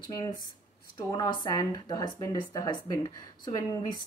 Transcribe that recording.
Which means stone or sand, the husband is the husband. So when we